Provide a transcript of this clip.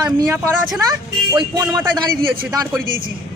মিয়াপাড়া আছে না, ওই কোন মাথায় দাঁড়িয়ে দিয়েছে, দাঁড় করে দিয়েছি।